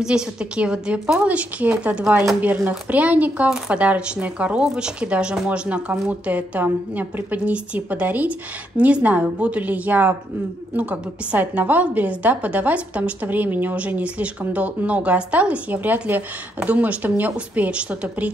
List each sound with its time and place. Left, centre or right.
0.0 s a woman's voice: centre